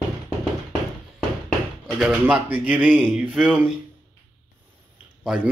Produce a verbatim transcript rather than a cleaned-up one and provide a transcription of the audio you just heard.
I gotta knock to get in, you feel me? Like